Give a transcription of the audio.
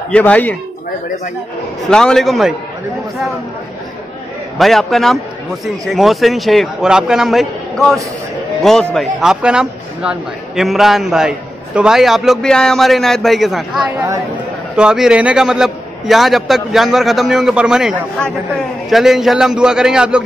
ये भाई है हमारे बड़े भाई हैं। अस्सलाम वालेकुम भाई। भाई आपका नाम? मोहसिन शेख। मोहसिन शेख। और आपका नाम भाई? गौस। गौस भाई। आपका नाम? इमरान भाई। इमरान भाई। तो भाई आप लोग भी आए हमारे इनायत भाई के साथ? तो अभी रहने का मतलब यहाँ जब तक जानवर खत्म नहीं होंगे परमानेंट? चलिए इंशाल्लाह हम दुआ करेंगे आप लोग।